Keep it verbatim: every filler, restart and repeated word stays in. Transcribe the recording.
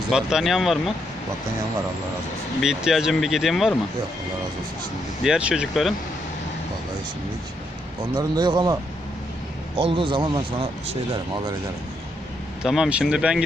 Battaniyen var mı? Battaniyem var, Allah razı olsun. Bir ihtiyacın, bir gediğin var mı? Yok, Allah razı olsun şimdi. Diğer çocukların? Vallahi şimdilik. Onların da yok ama olduğu zaman ben sana şey derim, haber ederim. Tamam, şimdi ben